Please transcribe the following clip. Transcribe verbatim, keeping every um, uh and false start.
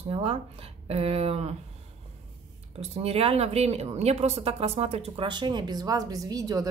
Сняла. Эм, просто нереально время. Мне просто так рассматривать украшения без вас, без видео.